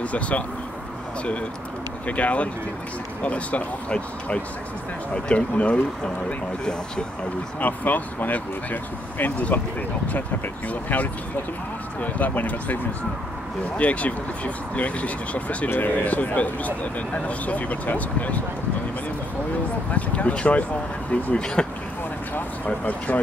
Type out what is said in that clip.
This up to like a gallon of the stuff? I don't know. I doubt it. I would. Our fastest one ever was the actual end of the bucket lid, tablets, you know, the powder at the bottom. Yeah. That went in about 3 minutes, didn't it? Yeah. Yeah, because if you're increasing your surface area, so, but just, and then also if you were to add something else like aluminium foil. We tried. I've tried.